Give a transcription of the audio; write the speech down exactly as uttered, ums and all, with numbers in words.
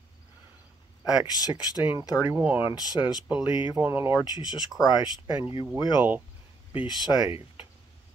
Acts sixteen thirty-one says, "Believe on the Lord Jesus Christ and you will be saved."